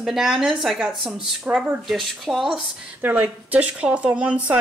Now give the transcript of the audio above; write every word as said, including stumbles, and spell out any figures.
Bananas. I got some scrubber dishcloths. They're like dishcloth on one side.